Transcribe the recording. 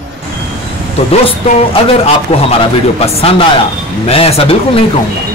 तो दोस्तों, अगर आपको हमारा वीडियो पसंद आया, मैं ऐसा बिल्कुल नहीं कहूंगा।